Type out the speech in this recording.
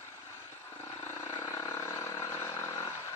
(no speech)